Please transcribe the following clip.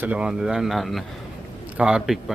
வந்து தான் நான் கார் பிக்.